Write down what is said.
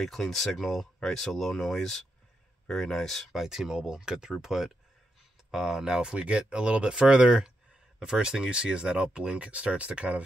Clean signal, right? So low noise. Very nice by T-Mobile. Good throughput. Now, if we get a little bit further, the first thing you see is that uplink starts to kind of